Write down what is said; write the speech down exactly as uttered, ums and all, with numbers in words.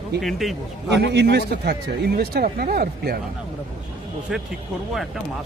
টেন্টেই বসবো। ইনভেস্টার থাকছে, ইনভেস্টার আপনারা আর প্লেয়ার। আমরা বসবো, বসে ঠিক করবো একটা মাস।